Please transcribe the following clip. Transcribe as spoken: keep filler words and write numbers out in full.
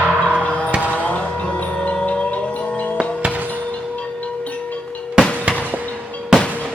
สาธุ